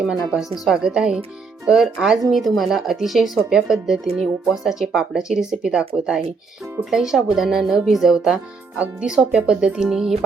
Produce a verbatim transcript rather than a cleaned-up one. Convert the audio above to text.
मनापासून स्वागत आहे. तर आज मी तुम्हाला अतिशय सोप्या पद्धतीने उपवासाचे पापडाची रेसिपी दाखवत आहे. कुठलाही साबुदाणा न भिजवता अगदी सोप्या पद्धतीने हे.